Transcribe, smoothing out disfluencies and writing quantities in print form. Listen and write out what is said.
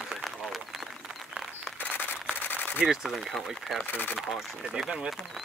He just doesn't count like passerines and hawks and stuff. Have you been with him?